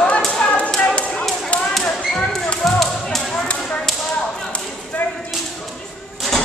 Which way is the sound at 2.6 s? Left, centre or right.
Centre.